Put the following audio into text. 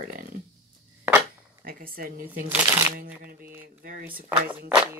Like I said, new things are coming. They're going to be very surprising to you.